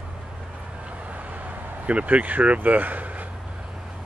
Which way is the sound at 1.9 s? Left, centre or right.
Right.